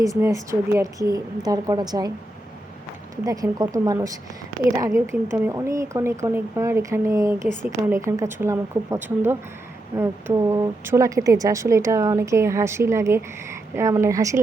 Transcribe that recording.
Business যদি আর কি দাঁড় করা যায়। তো দেখেন কত মানুষ। এর আগেও কিন্তু আমি অনেক অনেক অনেকবার এখানে গেছি, কারণ এখানকার ছোলা আমার খুব পছন্দ। তো ছোলা খেতে যা আসলে এটা অনেকে হাসি লাগে, মানে হাসি।